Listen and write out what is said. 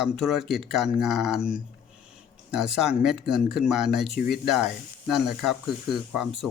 ำธุรกิจการงาน สร้างเม็ดเงินขึ้นมาในชีวิตได้ นั่นแหละครับคือความสุข